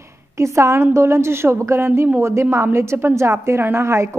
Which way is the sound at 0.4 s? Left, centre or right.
Right.